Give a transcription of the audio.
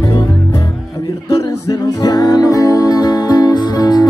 Javier Torres de los Llanos.